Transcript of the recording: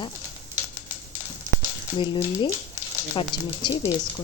వెల్లుల్లి, పచ్చిమిర్చి వేసుకొని.